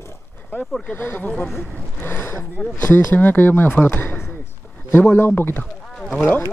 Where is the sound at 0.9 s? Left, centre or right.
Left.